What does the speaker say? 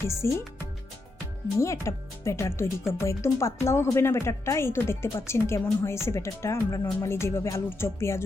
নিতেছি। নিয়ে একটা ব্যাটার তৈরি করব। একদম পাতলাও হবে না ব্যাটারটা। এই তো দেখতে পাচ্ছেন কেমন হয়েছে ব্যাটারটা। আমরা নর্মালি যেভাবে আলুর চপ, পেঁয়াজ।